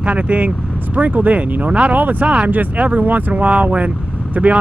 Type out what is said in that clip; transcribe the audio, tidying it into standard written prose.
Kind of thing sprinkled in, you know, not all the time, just every once in a while when, to be honest,